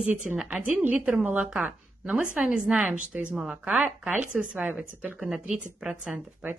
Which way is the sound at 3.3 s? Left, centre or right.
Centre.